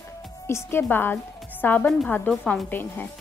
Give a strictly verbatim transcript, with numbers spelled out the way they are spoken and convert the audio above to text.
इसके बाद सावन भादो फाउंटेन है।